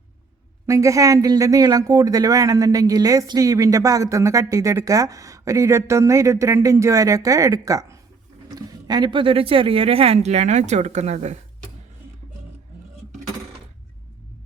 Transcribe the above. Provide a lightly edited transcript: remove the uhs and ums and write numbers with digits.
നിങ്ങൾക്ക് ഹാൻഡിലിന്റെ നീളം കൂടുതൽ വേണമെന്നുണ്ടെങ്കിൽ സ്ലീവിന്റെ ഭാഗത്തുനിന്ന് കട്ട് ചെയ്തെടുക്കുക. ഒരു 21-22 ഇഞ്ച് വരെയൊക്കെ എടുക്കാം. ഞാനിപ്പോൾ ഇതൊരു ചെറിയൊരു ഹാൻഡിലാണ് വെച്ച് കൊടുക്കുന്നത്.